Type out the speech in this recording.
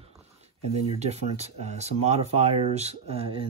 And then your different some modifiers and